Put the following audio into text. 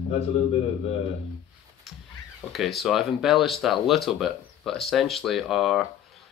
That's a little bit of Okay, so I've embellished that a little bit, but essentially our